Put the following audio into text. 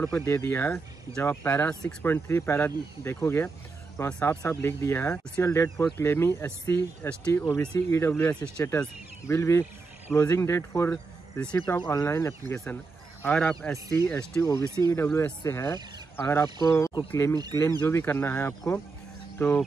पर दे दिया है। जब आप पैरा 6.3 पैरा देखोगे तो वहाँ साफ साफ लिख दिया है, crucial date for claiming SC ST OBC EWS status will be closing date for receipt of online application। अगर आप SC ST OBC EWS से है, अगर आपको क्लेम जो भी करना है आपको, तो।